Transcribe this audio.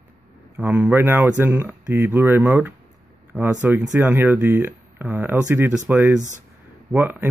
Right now it's in the Blu-ray mode. So you can see on here the LCD displays what